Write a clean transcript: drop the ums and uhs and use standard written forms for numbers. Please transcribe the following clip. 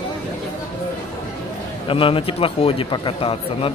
Там надо на теплоходе покататься, надо.